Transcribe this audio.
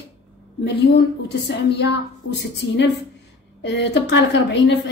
1,960,000، تبقى لك 40,000.